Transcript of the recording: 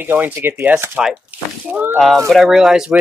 Going to get the S-Type, but I realized